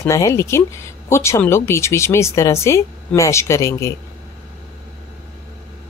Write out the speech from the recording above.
है, लेकिन कुछ हम लोग बीच बीच में इस तरह से मैश करेंगे।